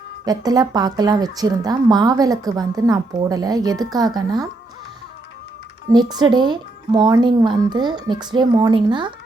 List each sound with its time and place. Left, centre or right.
0.3 s speech: centre
5.9 s speech: centre